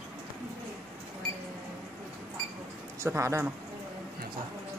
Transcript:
是爬带吗？没错。